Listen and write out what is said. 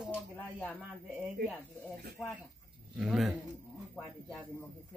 Wokĩla ya manthe ethi ekwata. Amen. Mũkwate kyathimo kĩseo.